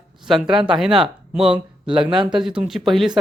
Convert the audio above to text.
संक्रांत आहे ना, मग लग्नानंतरची तुमची पहिली.